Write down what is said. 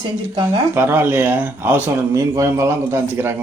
செஞ்சுருக்காங்க. பரவாயில்லையே, அவசரம் மீன் குழம்பெல்லாம் கொடுத்து அனுப்பிச்சிக்கிறாங்க.